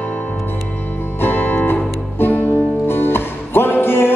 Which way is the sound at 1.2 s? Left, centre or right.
Left.